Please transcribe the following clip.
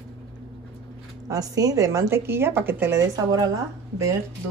Así de mantequilla para que te le dé sabor a la verdura.